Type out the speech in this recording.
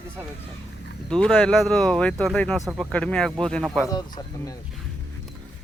ದಿವಸ ಬೇಕು ಸರ್. ದೂರ ಎಲ್ಲಾದರೂ ಹೋಯ್ತು ಅಂದರೆ ಇನ್ನೊಂದು ಸ್ವಲ್ಪ ಕಡಿಮೆ ಆಗ್ಬೋದೇನಪ್ಪ. ಹೌದು ಸರ್, ಕಮ್ಮಿ ಆಗುತ್ತೆ.